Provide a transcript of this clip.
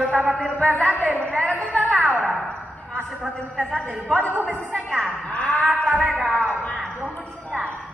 Eu tava tendo pesadelo, não era, dona Laura? Acho que eu tô tendo pesadelo. Pode dormir sossegado. Ah, tá legal. Ah, durma sossegado.